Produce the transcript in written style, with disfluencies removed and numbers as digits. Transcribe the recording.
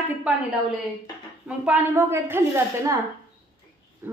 टाकीत पाणी लावले, मग पाणी मोकळ्यात खाली जातं ना.